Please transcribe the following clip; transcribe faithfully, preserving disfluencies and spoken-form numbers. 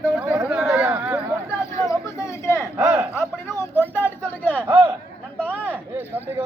உன் பொண்டாட்டில வம்பு செய்திருக்கிறேன் அப்படின்னு உன் பொண்டாட்டி சொல்லிருக்கிறேன் நண்பா. ஏய், சண்டைக்கு.